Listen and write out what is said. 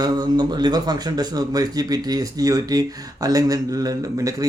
Liver function test നോക്കുമ്പോൾ SGPT, SGOT അല്ലെങ്കിൽ പിന്നെ.